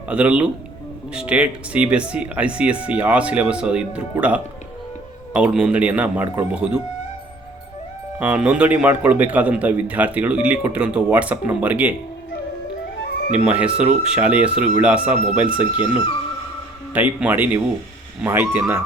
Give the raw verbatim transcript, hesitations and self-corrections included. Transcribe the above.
ಅದರಲ್ಲೂ state C B S C I C S C ಯಾವ syllabus ಇದ್ದರೂ ಕೂಡ ಅವರು ನೋಂದಣಿಯನ್ನು ಮಾಡ್ಕೊಳ್ಬಹುದು. ಆ, ನೋಂದಣಿ ಮಾಡ್ಕೊಳ್ಬೇಕಾದಂಥ ವಿದ್ಯಾರ್ಥಿಗಳು ಇಲ್ಲಿ ಕೊಟ್ಟಿರುವಂಥ ವಾಟ್ಸಪ್ ನಂಬರ್ಗೆ ನಿಮ್ಮ ಹೆಸರು, ಶಾಲೆಯ ಹೆಸರು, ವಿಳಾಸ, ಮೊಬೈಲ್ ಸಂಖ್ಯೆಯನ್ನು ಟೈಪ್ ಮಾಡಿ ನೀವು ಮಾಹಿತಿಯನ್ನು.